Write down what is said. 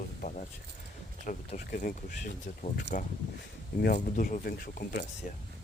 Wypadać. Trzeba by troszkę większą średnicę tłoczka i miałoby dużo większą kompresję.